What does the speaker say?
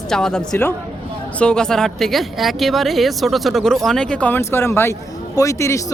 চাওয়া দাম ছিল চৌগাছার হাট থেকে। একেবারে ছোট ছোট গরু। অনেকে কমেন্টস করেন ভাই 35।